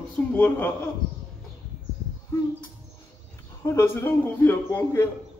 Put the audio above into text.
Sumbua hata sina nguvu ya kuongea.